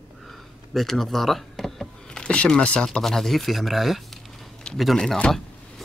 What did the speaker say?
بيت النظارة. الشماسات طبعا هذه فيها مراية بدون إنارة.